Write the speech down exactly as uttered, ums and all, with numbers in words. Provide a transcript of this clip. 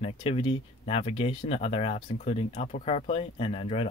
Connectivity, navigation, and other apps including Apple CarPlay and Android.